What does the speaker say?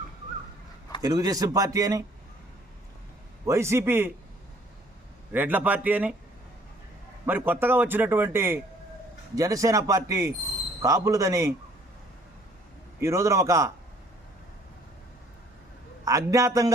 Telugu Desam party అని, YCP రెడ్ల party అని, మరి కొత్తగా వచ్చినటువంటి జనసేన పార్టీ కాపులదని ఈ రోజున ఒక అజ్ఞాతంగా.